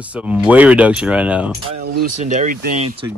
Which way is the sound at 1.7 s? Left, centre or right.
Right.